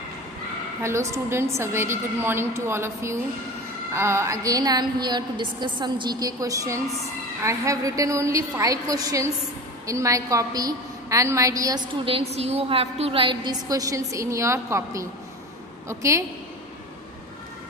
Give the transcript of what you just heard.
Hello students, a very good morning to all of you. Again I am here to discuss some GK questions. I have written only 5 questions in my copy, and my dear students, you have to write these questions in your copy. Okay.